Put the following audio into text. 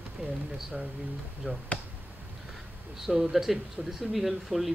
End SRV job. So that's it. So this will be helpful.